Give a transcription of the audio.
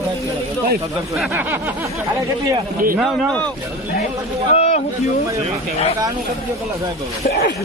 9 9.